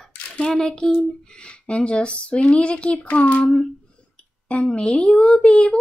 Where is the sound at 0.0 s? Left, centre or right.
Centre.